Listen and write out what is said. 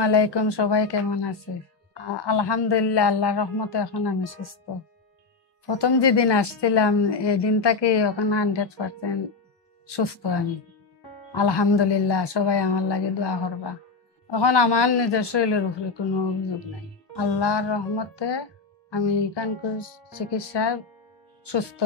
আলাইকুম, সবাই কেমন আছে? আলহামদুলিল্লাহ, আল্লাহর রহমতে এখন আমি সুস্থ। প্রথম যেদিন আসছিলাম এই দিন থেকে এখন 100% সুস্থ আমি, আলহামদুলিল্লাহ। সবাই আমার লাগে দোয়া করবা। এখন আমার নিজের শরীরের উপরে কোনো অভিযোগ নাই। আল্লাহর রহমতে আমি এখানকার চিকিৎসায় সুস্থ।